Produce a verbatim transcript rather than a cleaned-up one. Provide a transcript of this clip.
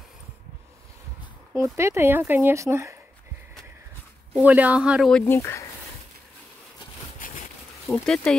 Вот это я, конечно, Оля огородник. Вот это.